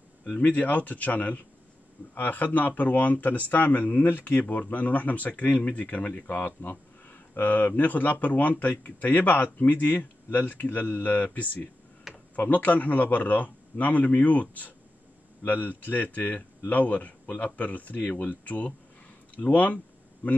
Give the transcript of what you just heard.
ال MIDI out channel أخذنا upper 1 تنستعمل من ال keyboard، بما انه نحن مسكرين ال MIDI كرمال ايقاعاتنا. بناخذ ال upper 1 تيبعت MIDI لل PC. فبنطلع نحن لبرا، نعمل mute للثلاثه lower وال upper 3 وال2، ال1.